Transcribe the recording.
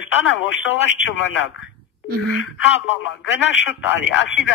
Ստանամ, որ սոված չմնաք։ Հա, մամա, գնա շուտ արի, ասի։